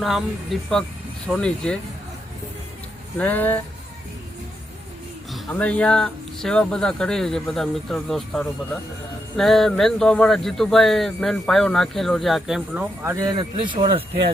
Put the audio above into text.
નામ દીપક સોની છે ને અમે અહીંયા સેવા બધા કરીએ છીએ, બધા મિત્રો દોસ્તારો બધા. ને મેન તો અમારા જીતુભાઈ મેન પાયો નાખેલો છે આ કેમ્પનો. આજે એને 30 વર્ષ થયા.